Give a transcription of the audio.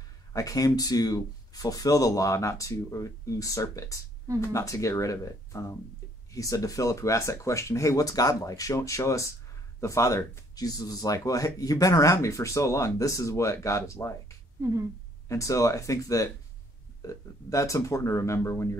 I came to fulfill the law, not to usurp it, not to get rid of it. He said to Philip, who asked that question, hey, what's God like? Show us the Father. Jesus was like, well, hey, you've been around me for so long. This is what God is like. And so I think that that's important to remember when you're